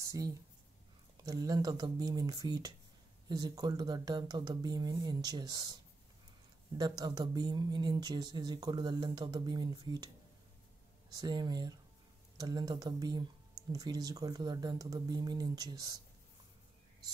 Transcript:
See, the length of the beam in feet is equal to the depth of the beam in inches. Depth of the beam in inches is equal to the length of the beam in feet. Same here, the length of the beam in feet is equal to the depth of the beam in inches.